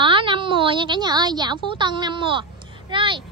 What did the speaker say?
Đó, 5 mùa nha cả nhà ơi, giảo Phú Tân 5 mùa. Rồi.